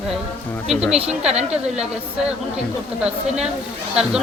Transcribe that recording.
ভাই, কিন্তু মেশিন কারেন্টে চলে গেছে, এখন ঠিক করতে পারছি না, তার জন্য।